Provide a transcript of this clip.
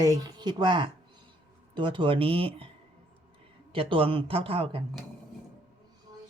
คิดว่า ตัวถั่วนี้ จะตวงเท่าๆกัน